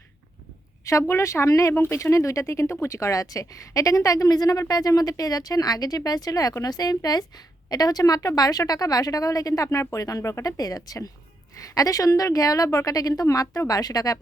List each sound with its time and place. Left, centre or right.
0.9 s a woman's voice: left